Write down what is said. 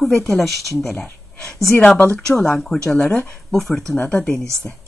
Ve telaş içindeler. Zira balıkçı olan kocaları bu fırtınada denizde.